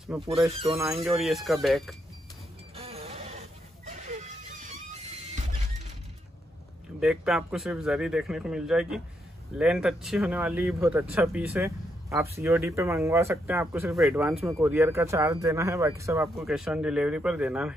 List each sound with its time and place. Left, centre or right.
0.0 s speech: centre
0.5 s speech: centre
0.7 s speech: centre
2.7 s a sound: centre
7.0 s speech: centre